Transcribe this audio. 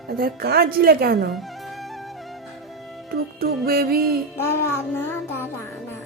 আচ্ছা, কাঁদছিলে কেন? টুকটুক বেবি। দাঁড়া না, দাঁড়া না।